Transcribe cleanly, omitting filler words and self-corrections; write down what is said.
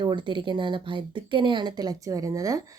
കൊടുത്തിരിക്കുന്നത്. പതുക്കനെയാണ് തിളച്ച് വരുന്നത്.